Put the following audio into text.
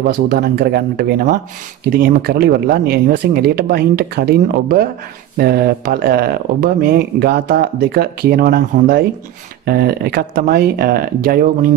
ඒවා සූදානම් කරගන්නට වෙනවා. ඉතින් එහෙම කරලා ඉවරලා නිවසින් එළියට බහින්න කලින් ඔබ මේ ගාථා දෙක කියනවා නම් හොඳයි. එකක් තමයි ජයෝ මුනින්.